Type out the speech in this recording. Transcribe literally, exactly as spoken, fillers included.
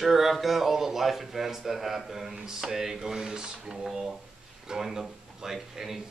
Sure, I've got all the life events that happen, say going to school, going to like any.